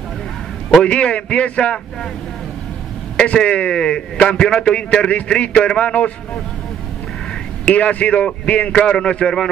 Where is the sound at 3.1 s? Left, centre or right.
Left.